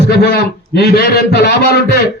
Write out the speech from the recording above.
తీసుకుపోదాం. ఈ డైరీ ఎంత లాభాలుంటే.